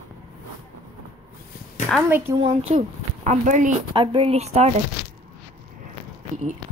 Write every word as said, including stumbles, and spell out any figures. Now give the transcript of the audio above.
I'm making one too. I'm barely, I barely started.